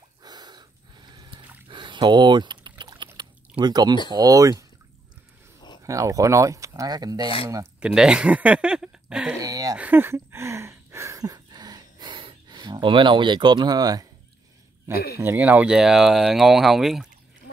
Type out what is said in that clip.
Ôi, nguyên cụm, ôi. Cái nâu khỏi nói. Cái kình đen luôn nè. Kình đen. Cái e. Ủa mấy nâu về cơm nữa rồi. Nè, nhìn cái nâu về ngon không biết.